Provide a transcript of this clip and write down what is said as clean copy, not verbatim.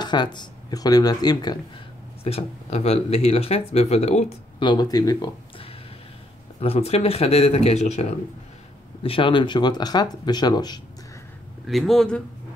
לחץ יכולים להתאים כאן. סליחה, אבל להילחץ בוודאות לא מתאים לי פה. אנחנו צריכים לחדד את הקשר שלנו. נשארנו עם תשובות 1 ו-3. לימוד.